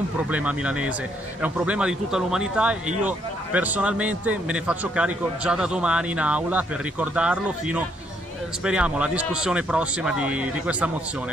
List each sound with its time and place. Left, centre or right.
0.3 s a man's voice: centre